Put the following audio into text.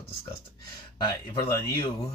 Disgusting. You put it on you.